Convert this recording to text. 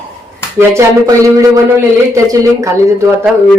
याची आम्ही पहिली व्हिडिओ बनवलेली, त्याची लिंक खाली देतो आता.